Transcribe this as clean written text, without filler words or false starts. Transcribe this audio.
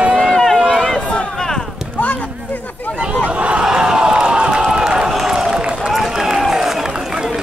Olha, precisa ficar.